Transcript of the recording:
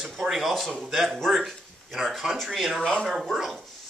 Supporting also that work in our country and around our world.